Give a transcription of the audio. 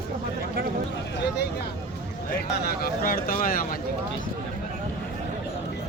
నాకు అప్పుడు ఆడతావా మంచిగా.